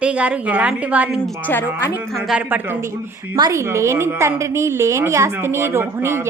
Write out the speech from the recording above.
గారు ఎలాంటి కానీ నేను వార్నింగ్ మా ఇచ్చారు అని కంగారు నాన్నని అడిగి పడుతుంది. డబ్బులు మరి లేని తీసుకురావాలా? తండ్రిని, లేని అది నా ఆస్తిని రోహిణి వల్ల కాదు.